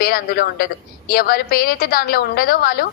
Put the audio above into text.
పేరు అందులో ఉండదు. ఎవరి పేరైతే దానిలో ఉండదో వాళ్ళు.